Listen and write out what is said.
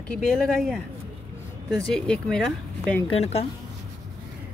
की बेल लगाई है। तो ये एक मेरा बैंगन का।